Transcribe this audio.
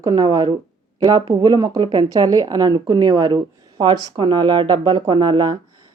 అనుకున్నవారు, ఇలా పువ్వుల మొక్కలు పెంచాలి అని అనుకునేవారు పాట్స్ కొనాలా, డబ్బాలు కొనాలా?